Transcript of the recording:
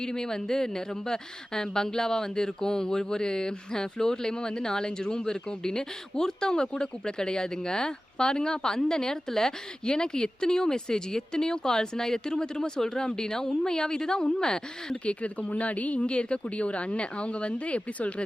வீடுமே வந்து ரொம்ப பங்களாவாக வந்து இருக்கும். ஒரு ஒரு ஃப்ளோர்லேயுமே வந்து 4-5 ரூம் இருக்கும் அப்படின்னு ஒருத்தவங்க கூட கூப்பிட கிடையாதுங்க. பாருங்க, அப்போ அந்த நேரத்தில் எனக்கு எத்தனையோ மெசேஜ், எத்தனையோ கால்ஸ். நான் இதை திரும்ப திரும்ப சொல்கிறேன் அப்படின்னா உண்மையாகவே இதுதான் உண்மை. கேட்குறதுக்கு முன்னாடி இங்கே இருக்கக்கூடிய ஒரு அண்ணன், அவங்க வந்து எப்படி சொல்கிறது.